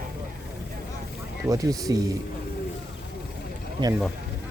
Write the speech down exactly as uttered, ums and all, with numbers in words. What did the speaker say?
ตัวที่สี่ เงี้ยบ่